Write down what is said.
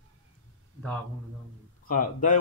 داغونه. ها دا.